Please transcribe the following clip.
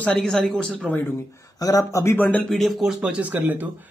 सारी की सारी कोर्सेज प्रोवाइड होंगी। अगर आप अभी bundle PDF course purchase कर लेते हो।